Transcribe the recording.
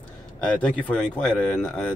Thank you for your inquiry, and